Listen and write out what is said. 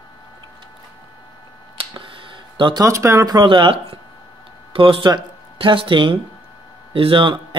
The touch panel product post testing is an